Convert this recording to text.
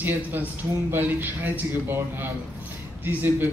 Jetzt was tun, weil ich Scheiße gebaut habe. Diese